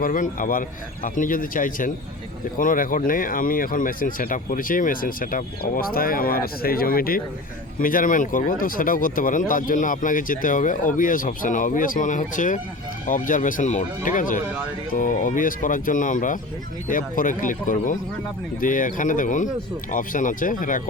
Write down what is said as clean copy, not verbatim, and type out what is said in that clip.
পারবেন। আবার আপনি যদি চাইছেন যে কোনো রেকর্ড নেই, আমি এখন machine set up করেছি, machine set up অবস্থায় আমার সেই জমিটি মেজারমেন্ট করব, তো সেটাও করতে পারেন। তার জন্য আপনাকে যেতে হবে ওবিএস অপশানে। ওবিএস মানে হচ্ছে অবজারভেশন মোড, ঠিক আছে? তো ওবিএস করার জন্য আমরা F4-এ ক্লিক করব। দিয়ে এখানে দেখুন অপশান আছে রেকর্ড।